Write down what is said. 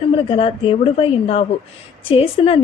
గల దేవుడివై ఉన్నావు. చేసిన.